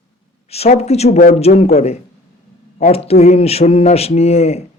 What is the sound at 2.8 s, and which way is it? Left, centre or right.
Speech, left.